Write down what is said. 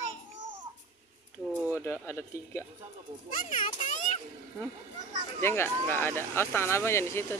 Tuh ada tiga. Dia nggak ada. Awas tangan abang jangan di situ.